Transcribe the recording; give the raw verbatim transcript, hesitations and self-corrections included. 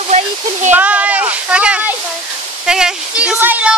Where you can hear Bye. better. Okay. Bye. Okay. See you later.